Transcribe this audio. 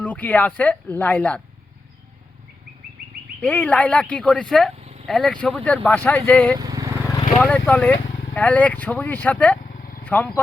লুকিয়ে আছে লাইলার। এই লাইলা কি করেছে, অ্যালেক্স সবুজের বাসায় যেয়ে তলে তলে অ্যালেক্স সবুজের সাথে সম্পর্ক।